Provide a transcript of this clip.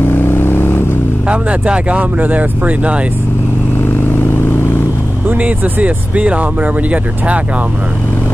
Having that tachometer there is pretty nice. Who needs to see a speedometer when you got your tachometer?